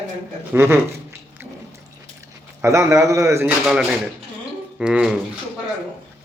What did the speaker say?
ம், அதான் அந்த காலத்தில் செஞ்சுருப்பாங்களாட்டுங்குது. ம். சூப்பராக இருக்கும்.